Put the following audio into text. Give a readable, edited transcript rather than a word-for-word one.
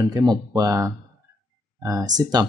Cái mục System.